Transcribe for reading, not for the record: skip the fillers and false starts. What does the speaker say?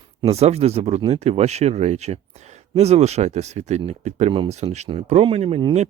Назавжди забруднити ваші речі. Не залишайте світильник під прямими сонячними променями, не